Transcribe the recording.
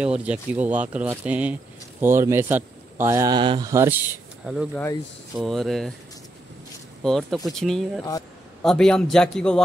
और जैकी को वॉक करवाते हैं। और मेरे साथ आया है हर्ष। Hello guys. और तो कुछ नहीं है। अभी हम जैकी को।